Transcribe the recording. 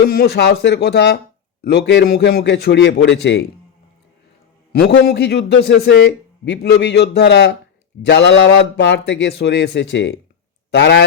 অদম্য সাহসের কথা লোকের মুখে মুখে ছড়িয়ে পড়েছে। মুখোমুখি যুদ্ধ শেষে বিপ্লবী যোদ্ধারা জালালাবাদ পাহাড় থেকে সরে এসেছে। তারা।